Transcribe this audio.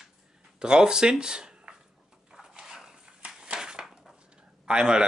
drauf sind. Einmal